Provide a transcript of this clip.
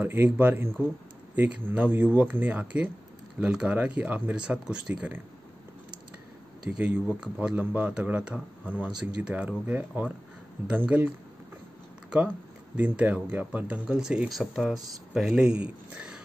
और एक बार इनको एक नवयुवक ने आके ललकारा कि आप मेरे साथ कुश्ती करें। ठीक है, युवक बहुत लंबा तगड़ा था, हनुमान सिंह जी तैयार हो गए और दंगल का दिन तय हो गया। पर दंगल से एक सप्ताह पहले ही